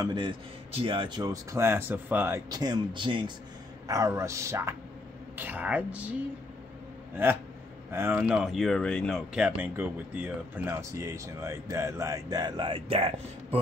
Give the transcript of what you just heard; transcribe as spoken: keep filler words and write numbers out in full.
It is G I. Joe's Classified Kim Jinx Arashikage? Ah, I don't know. You already know. Cap ain't good with the uh, pronunciation like that, like that, like that. But